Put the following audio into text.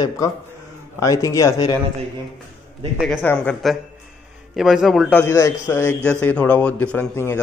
Type का। I think ये ऐसा ही रहना चाहिए। देखते हैं कैसा काम करता है। ये भाई साहब उल्टा सीधा एक जैसे ही, थोड़ा बहुत डिफरेंस नहीं है।